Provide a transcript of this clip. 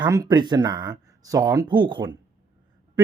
คำปริศนาสอนผู้คน